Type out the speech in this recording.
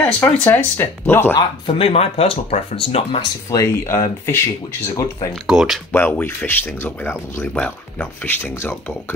Yeah, it's very tasty. Lovely. Not, for me, my personal preference, not massively fishy, which is a good thing. Good. Well, we fish things up with that lovely, well, not fish things up, but